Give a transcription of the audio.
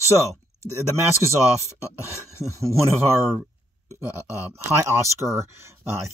So the mask is off. One of our high Oscar, I